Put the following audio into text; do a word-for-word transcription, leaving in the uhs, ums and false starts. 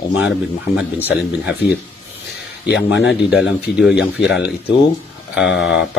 Umar bin Muhammad bin Salim bin Hafidh, yang mana di dalam video yang viral itu uh,